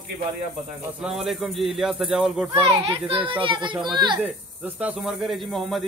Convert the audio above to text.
की बारी आप बताएं। अस्सलाम वालेकुम जी, इलियास सजावल गोट फार्म کې چې ستاسو خوش آمدید دی۔ زه ستاسو ملګری جی محمد۔